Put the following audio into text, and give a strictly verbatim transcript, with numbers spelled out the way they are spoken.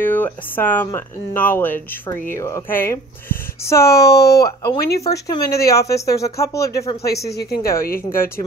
Some knowledge for you, okay? So when you first come into the office, there's a couple of different places you can go. You can go to